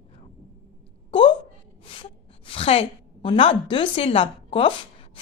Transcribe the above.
Coffret. On a deux syllabes. Coffret.